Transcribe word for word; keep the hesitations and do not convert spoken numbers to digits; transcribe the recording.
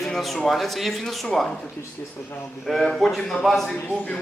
Фінансування, це є фінансування. Е, Потім на базі клубів.